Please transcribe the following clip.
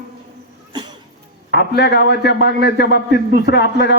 आपल्या गावाच्या मागण्याच्या बाबतीत दुसरं आपल्या गाव.